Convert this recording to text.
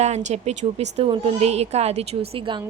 అని చెప్పి చూపిస్తూ ఉంటుంది. ఇక అది చూసి గంగ.